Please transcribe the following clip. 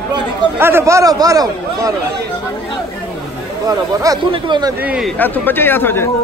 اے تے باہر آؤ، باہر آؤ، باہر آؤ۔ باہر آؤ، باہر آؤ۔ ایتھوں نکلو نا جی، ایتھوں بچے، ایتھوں جی۔